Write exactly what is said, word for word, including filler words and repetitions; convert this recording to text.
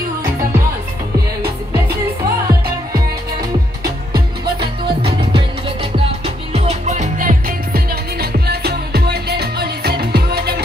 Is a must. Yeah, we see blessings fall by my right hand. But I toast to the friends we take off every load. One time they sit down in a class and we board then only said the road.